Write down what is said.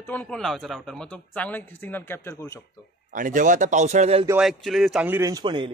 तोंड करून लावायचा राउटर, मग तो चांगला सिग्नल कॅप्चर करू शकतो. आणि जेव्हा आता पावसाळ्यात येईल तेव्हा ॲक्च्युली चांगली रेंज पण येईल.